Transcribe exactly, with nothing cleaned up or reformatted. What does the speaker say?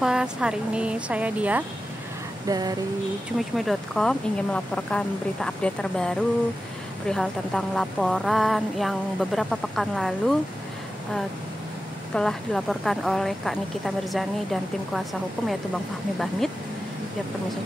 Pas hari ini saya Dia dari cumi-cumi dot com ingin melaporkan berita update terbaru perihal tentang laporan yang beberapa pekan lalu eh, telah dilaporkan oleh Kak Nikita Mirzani dan tim kuasa hukum yaitu Bang Fahmi Bachmid. Ya, permisi.